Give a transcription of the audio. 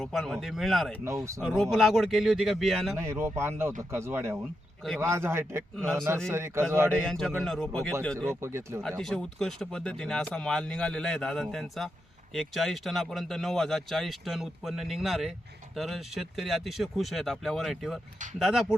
रोपांमध्ये मिळणार आहे. 9. रोप लागवड केली होती का बियाणं? नाही, रोप आणलं होतं कजवाड्याहून. राज hi tech nursery Kajwade यांच्याकडनं रोपं घेतले होते. रोप घेतले होते आपण. अतिशय उत्कृष्ट पद्धतीने असा माल निघालेला आहे दादा त्यांचा. एक 40 टनापर्यंत 9040 टन उत्पन्न निघणार आहे. तर शेतकरी अतिशय खुश आहेत आपल्या व्हरायटीवर. दादा.